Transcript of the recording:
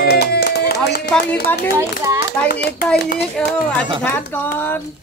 ເປົ່າອີກ ເป่າອີກບາດໜຶ່ງ ໄຕ່ອີກ ໄຕ່ອີກ ເອົາ ອະທິຖານກ່ອນ.